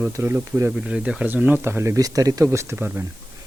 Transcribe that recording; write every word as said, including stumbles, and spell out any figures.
রইল পুরো ভিডিওটি দেখার জন্য, তাহলে বিস্তারিত বুঝতে পারবেন।